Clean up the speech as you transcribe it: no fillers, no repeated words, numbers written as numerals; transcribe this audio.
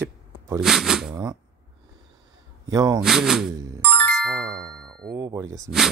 10 버리겠습니다. 0, 1, 4, 5 버리겠습니다.